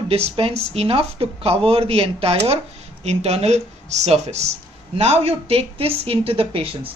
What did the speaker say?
Dispense enough to cover the entire internal surface. Now you take this into the patients.